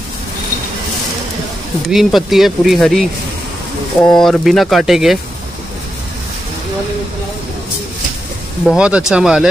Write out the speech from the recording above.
Green पत्ती है पूरी हरी और बिना कांटे के, बहुत अच्छा माल है।